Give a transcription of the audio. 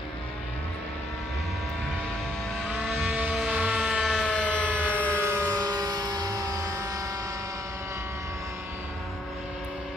(no speech)